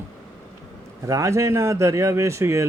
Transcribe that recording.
రాజైన దర్యావేషు.